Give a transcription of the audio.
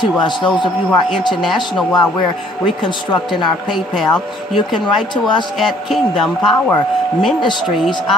To us, those of you who are international, while we're reconstructing our PayPal, you can write to us at Kingdom Power Ministries,